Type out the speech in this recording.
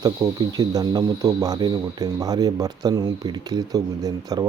కోపించి దండముతో భార్యను కొట్టెను. భార్య భర్తను పిడికిలితో గుద్దెను.